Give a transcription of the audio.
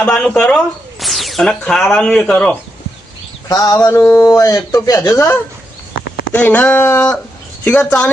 ખાવાનું કરો અને ખાવાનું એ કરો. ખાવાનું એક તો પ્યાજો છે તે એના શિખર ચાની.